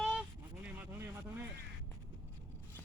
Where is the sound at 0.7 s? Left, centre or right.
Centre.